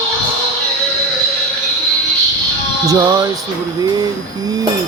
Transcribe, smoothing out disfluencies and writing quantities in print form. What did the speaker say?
জয় শ্রী গুরুদেব কি।